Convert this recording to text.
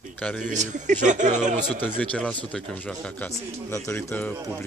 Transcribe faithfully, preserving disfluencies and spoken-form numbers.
Care joacă o sută zece la sută când joacă acasă, datorită publicului.